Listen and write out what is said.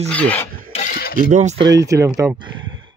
Везде. И дом строителям там.